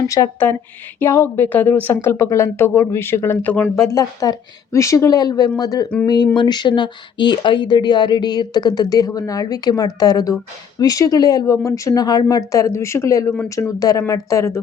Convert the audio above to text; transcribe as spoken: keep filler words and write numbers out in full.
ಮನುಷ್ಯ ಆಗ್ತಾನೆ. ಯಾವಾಗ ಬೇಕಾದರೂ ಸಂಕಲ್ಪಗಳನ್ನು ತಗೊಂಡು ವಿಷಯಗಳನ್ನು ತಗೊಂಡು ಬದಲಾಗ್ತಾರೆ. ವಿಷಯಗಳೇ ಅಲ್ವೇ ಮದು ಈ ಮನುಷ್ಯನ ಈ ಐದಡಿ ಆರಡಿ ಇರ್ತಕ್ಕಂಥ ದೇಹವನ್ನು ಆಳ್ವಿಕೆ ಮಾಡ್ತಾ ಇರೋದು. ವಿಷಯಗಳೇ ಅಲ್ವಾ ಮನುಷ್ಯನ ಹಾಳು ಮಾಡ್ತಾ ಇರೋದು. ವಿಷಯಗಳೇ ಅಲ್ವಾ ಮನುಷ್ಯನ ಉದ್ಧಾರ ಮಾಡ್ತಾ ಇರೋದು.